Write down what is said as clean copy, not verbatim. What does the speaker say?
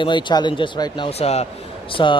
May challenges right now sa